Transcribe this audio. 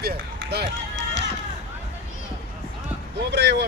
Дай. Добре, Єгор.